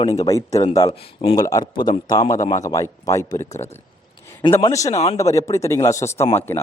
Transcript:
நீங்கள் வைத்திருந்தால் உங்கள் அற்புதம் தாமதமாக வாய்ப்பு இருக்கிறது. இந்த மனுஷனை ஆண்டவர் எப்படி தெரியுங்களா சொஸ்தமாக்கினார்?